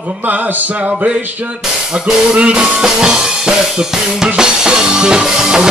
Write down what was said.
Of my salvation, I go to the stone that the builders rejected.